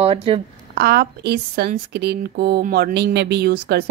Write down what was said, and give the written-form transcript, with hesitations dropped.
और आप इस सनस्क्रीन को मॉर्निंग में भी यूज़ कर।